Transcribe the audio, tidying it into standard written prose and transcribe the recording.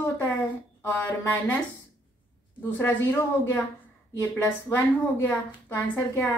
होता है और माइनस दूसरा 0 हो गया, ये +1 हो गया, तो आंसर क्या।